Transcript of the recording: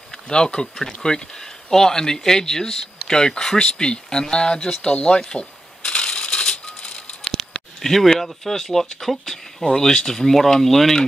They'll cook pretty quick. Oh, and the edges go crispy and they are just delightful. Here we are, the first lot's cooked, or at least from what I'm learning.